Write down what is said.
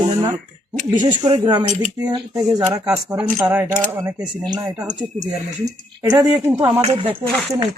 না, বিশেষ করে গ্রামের দিক থেকে যারা কাজ করেন তারা এটা অনেকে চিনেন না। এটা হচ্ছে পিপিআর মেশিন। এটা দিয়ে কিন্তু আমাদের দেখতে পাচ্ছেন এই।